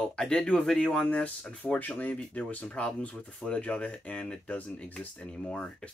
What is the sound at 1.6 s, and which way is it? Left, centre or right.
Speech, left.